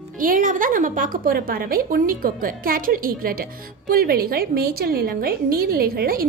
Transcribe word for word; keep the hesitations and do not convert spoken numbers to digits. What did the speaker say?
ஏழாவதா நம்ம பார்க்க போற பறவை உன்னிக்கொக்கு, கேட்டில் ஈக்ரெட். புல்வெளிகள், மேய்ச்சல் நிலங்கள், நீர்நிலைகள்ல.